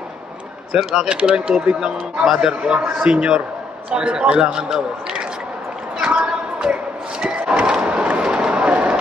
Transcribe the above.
Sir, akit ko lang yung tubig ng mother ko, senior. Kailangan daw eh.